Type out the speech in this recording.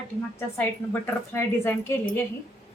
पाठीमागच्या साईडनं butterfly design केलेली आहे.